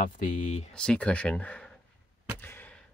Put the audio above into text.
The seat cushion.